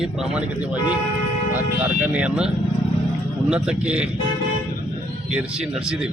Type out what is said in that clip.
ಪ್ರಾಮಾಣಿಕತೆವಾಗಿ ಆ ಕಾರ್ಖಾನೆಯನ್ನು ಉನ್ನತಕ್ಕೆ ಏರಿಸಿ ನಡೆಸಿದ್ದೀವಿ.